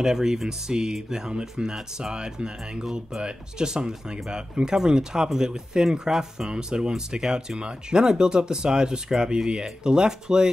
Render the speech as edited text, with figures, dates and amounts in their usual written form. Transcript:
Ever even see the helmet from that side, from that angle, but it's just something to think about. I'm covering the top of it with thin craft foam so that it won't stick out too much. Then I built up the sides with scrap EVA. The left plate